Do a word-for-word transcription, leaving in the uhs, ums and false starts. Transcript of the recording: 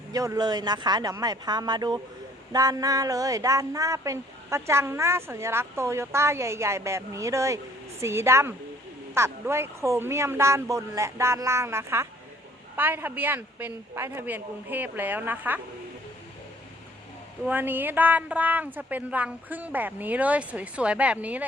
ยนต์เลยนะคะ เดี๋ยวใหม่พามาดู ด้านหน้าเลย ด้านหน้าเป็นกระจังหน้าสัญลักษณ์โตโยต้าใหญ่ ๆ แบบนี้เลย สีดำ ตัดด้วยโครเมียมด้านบนและด้านล่างนะคะ ป้ายทะเบียนเป็นป้ายทะเบียนกรุงเทพแล้วนะคะ ตัวนี้ด้านล่างจะเป็นรังผึ้งแบบนี้เลย สวยๆแบบนี้เลย